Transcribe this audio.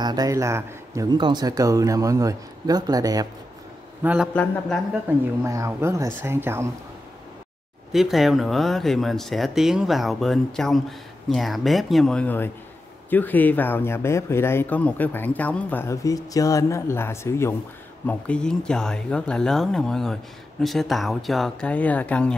Đây là những con xà cừ nè mọi người, rất là đẹp. Nó lấp lánh lấp lánh rất là nhiều màu, rất là sang trọng. Tiếp theo nữa thì mình sẽ tiến vào bên trong nhà bếp nha mọi người. Trước khi vào nhà bếp thì đây có một cái khoảng trống và ở phía trên là sử dụng một cái giếng trời rất là lớn nè mọi người. Nó sẽ tạo cho cái căn nhà.